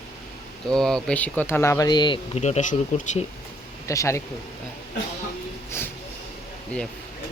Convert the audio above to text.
তো বেশি কথা না বাড়িয়ে ভিডিওটা শুরু করছি। একটা শাড়ি খুল। দিয়ে।